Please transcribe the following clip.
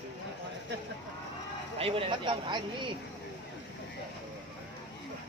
ไปบ่ได้ มันต้องขายดี